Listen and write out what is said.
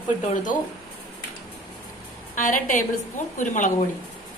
ഉപ്പിട്ട് കൊടുത്തു. 1/2 table spoon കുരുമുളക് പൊടി.